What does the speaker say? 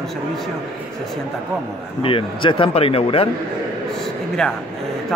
Un servicio se sienta cómoda, ¿no? Bien, ¿ya están para inaugurar? Sí, mirá,